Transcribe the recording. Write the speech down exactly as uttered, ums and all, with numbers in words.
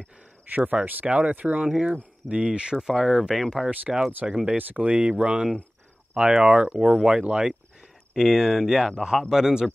Surefire Scout I threw on here, the Surefire Vampire Scout, so I can basically run I R or white light. And yeah, the hot buttons are